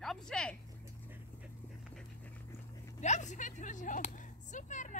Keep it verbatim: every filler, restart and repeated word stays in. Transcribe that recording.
Dobře. Dobře, drž ho. Super.